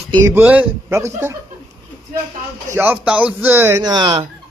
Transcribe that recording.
Table berapa kita? 12,000. 12,000 ah.